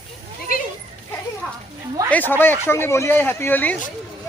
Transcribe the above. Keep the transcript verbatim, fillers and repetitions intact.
এই সবাই একসঙ্গে বলি, হ্যাপি হোলি।